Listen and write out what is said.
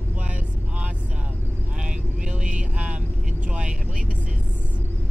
Was awesome. I really enjoy, I believe this is